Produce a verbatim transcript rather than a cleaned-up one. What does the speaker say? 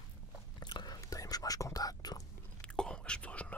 Tenhamos mais contacto com as pessoas.